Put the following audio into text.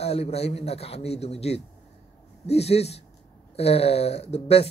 Ali Ibrahim innaka Hamidum Majid. This is the best.